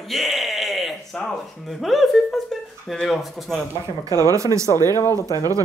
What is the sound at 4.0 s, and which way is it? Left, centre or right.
Speech, right.